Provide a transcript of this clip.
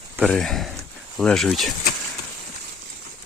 Перележують.